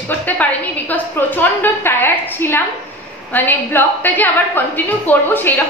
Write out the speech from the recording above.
করতে পারিনি, because প্রচন্ড টায়ার্ড ছিলাম, মানে ব্লগটা যে আবার কন্টিনিউ করবো সেই রকম।